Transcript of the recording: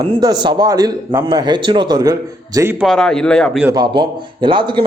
அந்த சவாலில் நம்ம ஹெச் வினோத் அவர்கள் ஜெயிப்பாரா இல்லையா அப்படிங்கிறத பார்ப்போம். எல்லாத்துக்கும்.